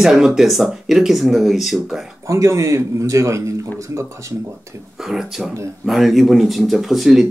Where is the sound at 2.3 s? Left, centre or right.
Right.